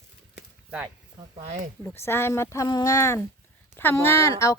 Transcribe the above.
ได้ เข้าไป ลูกชายมาทำงาน ทำงานเอา